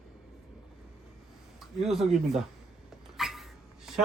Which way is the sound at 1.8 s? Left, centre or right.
Centre.